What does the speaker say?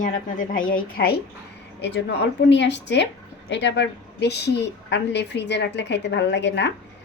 আর আপনাদের ভাইয়াই খাই, এজন্য অল্প নিয়ে আসছে। এটা আবার বেশি আনলে ফ্রিজে রাখলে খাইতে ভালো লাগে না।